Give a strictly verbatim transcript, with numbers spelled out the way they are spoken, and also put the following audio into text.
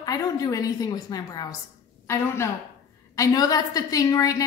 I don't do anything with my brows. I don't know. I know that's the thing right now.